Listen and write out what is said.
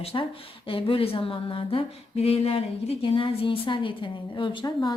Böyle zamanlarda bireylerle ilgili genel zihinsel yeteneğini ölçen bazı